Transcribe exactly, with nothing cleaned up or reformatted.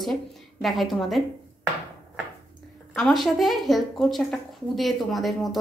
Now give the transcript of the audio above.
দেখাই তোমাদের। আমার সাথে হেল্প করছে একটা খুদে তোমাদের মতো।